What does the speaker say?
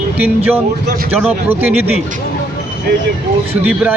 তিনজন জনপ্রতিনিধি সুদীপ রায়।